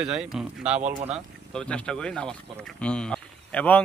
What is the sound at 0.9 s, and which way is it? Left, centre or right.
Speech, right.